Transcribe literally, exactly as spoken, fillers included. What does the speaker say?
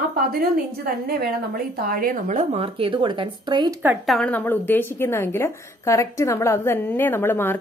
ആ പതിനൊന്ന് ഇഞ്ച് തന്നെ വേണം നമ്മൾ ഈ താഴെ നമ്മൾ മാർക്ക് ചെയ്ത് കൊടുക്കാൻ. സ്ട്രെയിറ്റ് കട്ടാണ് നമ്മൾ ഉദ്ദേശിക്കുന്നതെങ്കിൽ കറക്റ്റ് നമ്മൾ അത് തന്നെ നമ്മൾ മാർക്ക്.